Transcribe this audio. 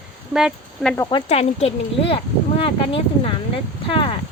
เมื่อมันบอกว่าจ่าย1 gauge 1เลือด เมื่อการ์ดนี้สนามและถ้า